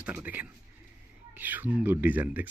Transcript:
তারা দেখেন কি সুন্দর ডিজাইন।